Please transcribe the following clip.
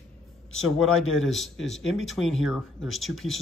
So what I did is in between here, there's two pieces.